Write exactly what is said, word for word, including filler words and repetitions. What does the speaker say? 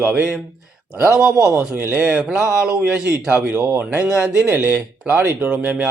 ပါပဲ။ကစားသမားဘဝမှာဆိုရင်လည်းဖလားအားလုံးရရှိထားပြီးတော့နိုင်ငံအသင်းနဲ့လည်းဖလားတွေတော်တော်များများ။